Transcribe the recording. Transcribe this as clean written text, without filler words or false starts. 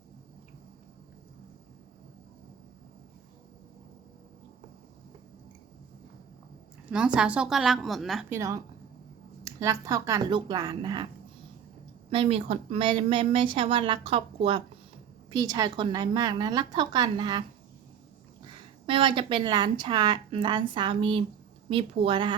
น้องสาวโซ่ก็รักหมดนะพี่น้อง รักเท่ากันลูกหลานนะคะ ไม่มีคนไม่ใช่ว่ารักครอบครัว พี่ชายคนไหนมากนะ รักเท่ากันนะคะ ไม่ว่าจะเป็นหลานชายหลานสาวมีผัวนะคะ